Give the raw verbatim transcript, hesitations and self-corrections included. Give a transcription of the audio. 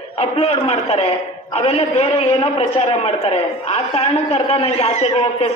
Upload ಮಾಡ್ತಾರೆ, ಅವೆಲ್ಲ ಬೇರೆ ಏನೋ ಪ್ರಚಾರ ಮಾಡ್ತಾರೆ. ಆ ಕಾರಣಕ್ಕರ್ಧ ನಂಗೆ ಆಚೆಗೆ ಹೋಗಕ್ಕೆ.